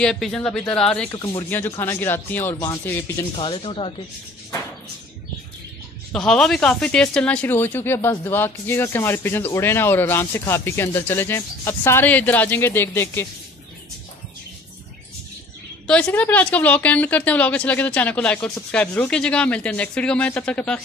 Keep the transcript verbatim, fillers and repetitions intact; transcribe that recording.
ये पिजन अब इधर आ रहे हैं क्योंकि मुर्गियां जो खाना गिराती हैं और वहां से ये पिजन खा लेते हैं उठा के। तो हवा भी काफ़ी तेज़ चलना शुरू हो चुकी है। बस दुआ कीजिएगा कि हमारे पिजन उड़े ना और आराम से खा पी के अंदर चले जाएं। अब सारे इधर आ जाएंगे देख देख के। तो इसी के साथ फिर आज का व्लॉग एंड करते हैं। व्लॉग अच्छा लगे तो चैनल को लाइक और सब्सक्राइब जरूर कीजिएगा। मिलते हैं नेक्स्ट वीडियो में, तब तक अपना।